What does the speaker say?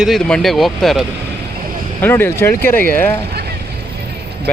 ಇದು ಮಂಡ್ಯಗೆ ಹೋಗ್ತಾ ಇರೋದು. ಅಲ್ಲಿ ನೋಡಿ, ಅಲ್ಲಿ ಚಳ್ಳಕೆರೆಗೆ.